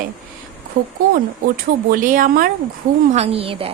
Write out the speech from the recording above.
খোকন ওঠো বলে আমার ঘুম ভাঙিয়ে দেয়।